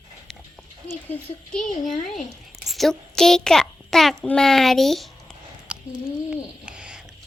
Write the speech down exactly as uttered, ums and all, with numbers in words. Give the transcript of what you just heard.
นี่คือซุกี้ไง ซุกี้กะตักมาดิ นี่